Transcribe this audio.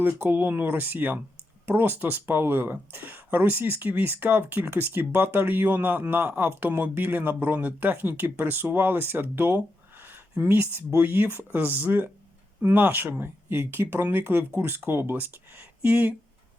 Колону росіян. Просто спалили. Російські війська в кількості батальйона на автомобілі, на бронетехніки пересувалися до місць боїв з нашими, які проникли в Курську область. І